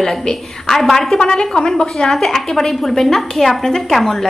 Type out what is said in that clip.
লাগবে। আর বাড়িতে বানালে কমেন্ট বক্সে জানাতে একেবারেই ভুলবেন না খেয়ে আপনাদের কেমন লাগবে।